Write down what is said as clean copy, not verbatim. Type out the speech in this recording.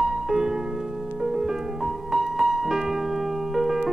(no speech)